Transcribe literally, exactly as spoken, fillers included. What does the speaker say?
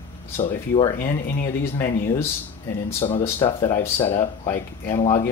So if you are in any of these menus and in some of the stuff that I've set up, like analog